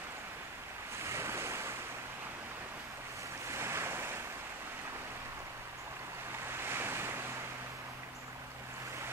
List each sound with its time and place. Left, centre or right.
1.0 s waves: right
3.5 s waves: right
6.6 s waves: right